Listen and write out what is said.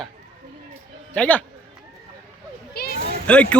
Jaiga. Hey.